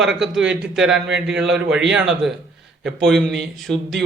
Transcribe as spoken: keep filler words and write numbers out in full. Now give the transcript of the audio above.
ബറക്കത്തും ഏറ്റിത്തരാൻ വേണ്ടിയുള്ള ഒരു വഴിയാണത്. എപ്പോഴും നീ ശുദ്ധി.